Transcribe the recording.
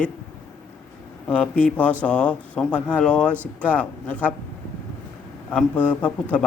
ปีพศ 2519 นะครับ อำเภอพระพุทธบาท